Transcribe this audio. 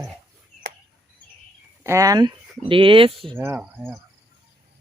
And this. Yeah.